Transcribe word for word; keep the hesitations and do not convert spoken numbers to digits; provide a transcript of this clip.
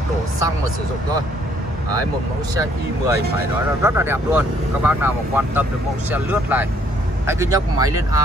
Đổ xăng mà sử dụng thôi. Đấy, một mẫu xe i mười phải nói là rất là đẹp luôn. Các bác nào mà quan tâm đến mẫu xe lướt này, hãy cứ nhấc máy lên.